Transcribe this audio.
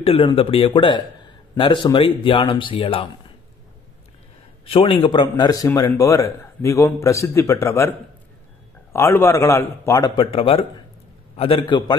வீட்டில் இருந்தபடியே கூட நரசிம்மரை தியானம் செய்யலாம். சோளிங்கபுரம் நரசிம்மர் என்பவர் மிகவும் பிரசித்தி பெற்றவர், ஆழ்வார்களால் பாடப்பெற்றவர். அதற்கு பல